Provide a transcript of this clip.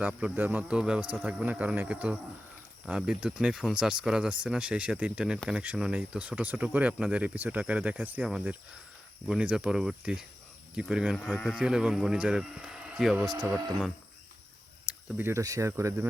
Upload দেওয়ার মতো ব্যবস্থা থাকবে না, কারণ একে তো বিদ্যুৎ নেই, ফোন চার্জ করা যাচ্ছে না, সেই সাথে ইন্টারনেট কানেকশনও নেই। তো ছোটো ছোটো করে আপনাদের এপিসোড আকারে দেখাচ্ছি আমাদের ঘূর্ণিঝড় পরবর্তী কী পরিমাণ ক্ষয়ক্ষতি হলো এবং ঘূর্ণিঝড়ের কী অবস্থা বর্তমান। তো ভিডিওটা শেয়ার করে দেবেন।